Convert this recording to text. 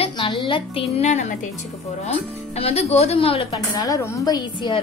நல்லா தின்னா நம்ம தேய்ச்சிக்க போறோம். நம்ம வந்து கோதுமை மாவுல பண்றதுனால ரொம்ப ஈஸியா.